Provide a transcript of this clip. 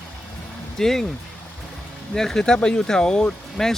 จริง เนี่ยคือถ้าไปอยู่แถวแม่